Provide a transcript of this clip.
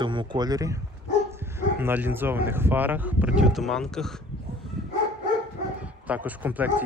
Кольорі, на лінзованих фарах, протитуманках. Також в комплекті.